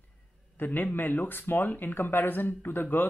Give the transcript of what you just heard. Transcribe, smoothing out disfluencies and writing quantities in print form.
The nib may look small in comparison to the girth